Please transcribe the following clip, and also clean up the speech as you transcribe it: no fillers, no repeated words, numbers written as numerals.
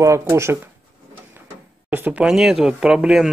Окошек доступа нет, вот проблем.